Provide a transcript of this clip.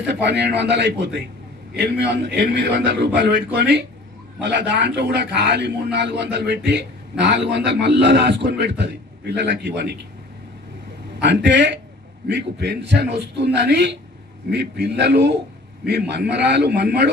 1200 అయిపోతాయి. 800 రూపాయలు పెట్టుకొని మళ్ళా దాంట్లో కూడా ఖాళీ 300-400 పెట్టి 400 మళ్ళా దాచుకొని పెడుతుంది పిల్లలకి ఇవ్వనికి. అంటే మీకు పెన్షన్ వస్తుందని మీ పిల్లలు, మీ మన్మరాలు, మన్మడు.